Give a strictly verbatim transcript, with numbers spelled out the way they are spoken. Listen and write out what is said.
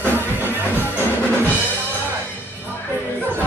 (no speech)